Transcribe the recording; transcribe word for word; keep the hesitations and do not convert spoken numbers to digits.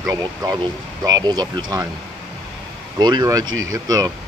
Gobble, goggles, gobbles up your time. Go to your I G, hit the